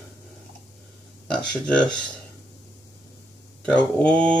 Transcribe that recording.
That should just go all